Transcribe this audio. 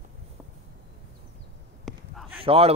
Shot.